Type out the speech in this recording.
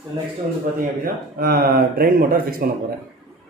Next வந்து பார்த்தீங்க அப்படின்னா train motor fix பண்ண போகிறேன்.